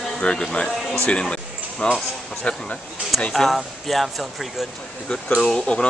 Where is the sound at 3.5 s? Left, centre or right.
Centre.